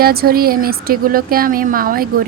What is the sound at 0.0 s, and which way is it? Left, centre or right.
Speech, right.